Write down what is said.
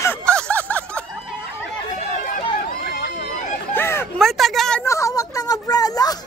May taga ano hawak ng umbrella.